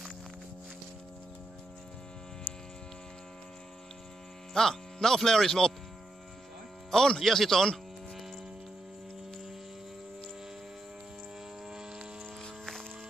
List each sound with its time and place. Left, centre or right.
2.5 s a sound: right
4.6 s speech: centre
6.9 s speech: centre